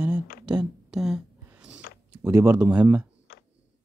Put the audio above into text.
ودي برضو مهمة.